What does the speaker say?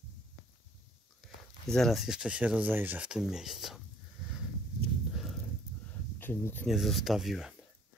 I zaraz jeszcze się rozejrzę w tym miejscu. Czy nic nie zostawiłem.